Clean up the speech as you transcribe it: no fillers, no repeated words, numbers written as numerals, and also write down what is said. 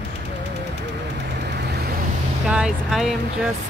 Guys, I am just